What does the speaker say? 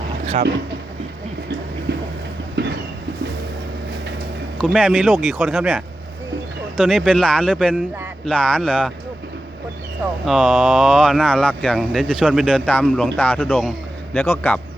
ครับ คุณแม่มีลูกกี่คนครับเนี่ย สี่คน ตัวนี้เป็นหลานหรือเป็นหลานเหรอ ลูกคนที่สอง อ๋อ น่ารักจัง เดี๋ยวจะชวนไปเดินตามหลวงตาธุดงค์เดี๋ยวก็กลับ